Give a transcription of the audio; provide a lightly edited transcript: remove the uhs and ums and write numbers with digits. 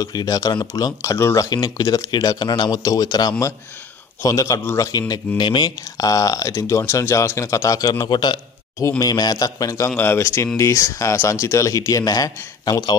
ක්‍රීඩා කරන්න පුළුවන්. කඩුළු රකින්නෙක් විදිහට ක්‍රීඩා කරනවා. නමුත් ඔහු එතරම්ම හොඳ කඩුළු රකින්නෙක් නෙමෙයි. ඉතින් ජොන්සන් චාල්ස් ගැන කතා කරනකොට ඔහු මේ මෑතක් වෙනකන් වෙස්ට් ඉන්ඩීස් සංචිතවල හිටියේ නැහැ. නමුත්.